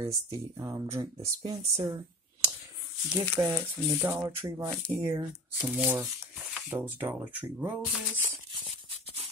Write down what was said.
Is the drink dispenser. Gift bags from the Dollar Tree right here. Some more of those Dollar Tree roses.